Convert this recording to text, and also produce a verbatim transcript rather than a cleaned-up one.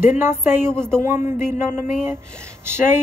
Didn't I say it was the woman beating on the man? Shay.